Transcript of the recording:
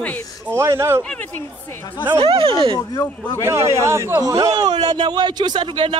Owai nawe. Everything is safe. Muula nawekyusa tugenda.